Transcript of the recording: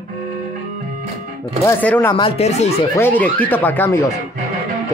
Nos puede hacer una mal tercia y se fue directito para acá, amigos.